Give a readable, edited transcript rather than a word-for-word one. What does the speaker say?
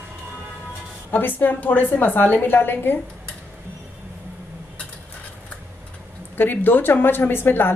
अब इसमें हम थोड़े से मसाले मिला लेंगे। करीब 2 चम्मच हम इसमें लाल